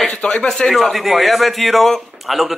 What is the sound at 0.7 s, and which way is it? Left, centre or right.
A man's voice, centre.